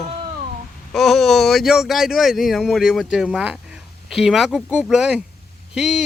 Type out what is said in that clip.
โอ้โหโยกได้ด้วยนี่น้องโมเดลมาเจอม้า ขี่ม้ากุ๊บๆเลยขี่